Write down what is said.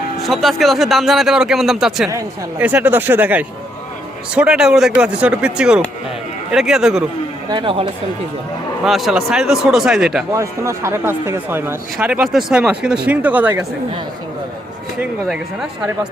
সব আজকে দর্শক দাম জানাতে পারো কেমন দাম চাচ্ছেন? হ্যাঁ, ইনশাআল্লাহ। এই সাইডটা দর্শক দেখাই, ছোট একটা গরু দেখতে পাচ্ছি, ছোট পিচ্ছি গরু। হ্যাঁ। এটা কি এত গরু? এটা একটা হলস্টেইন ফ্রিজিয়ান। মাশাআল্লাহ, সাইজ তো ছোট সাইজ এটা। বয়স তোমার 5.5 থেকে 6 মাস। 5.5 থেকে 6 মাস, কিন্তু শিং তো গজায় গেছে। হ্যাঁ, সিংহ। শিং গজায় গেছে না? 5.5।